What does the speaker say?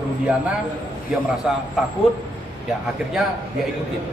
Rudiana, dia merasa takut, ya akhirnya dia ikutin.